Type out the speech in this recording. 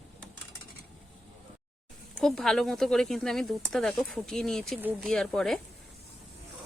খুব ভালো মতো করে কিন্তু আমি দুধটা দেখো ফুটিয়ে নিয়েছি গুড় দেওয়ার পরে।